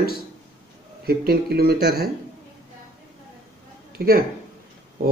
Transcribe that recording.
15 kilometre है, ठीक है।